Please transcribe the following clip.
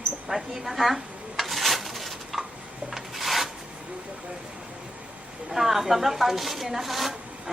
ปลาคีบนะคะ ค่ะสำหรับปลาคีบเนี่ยนะคะ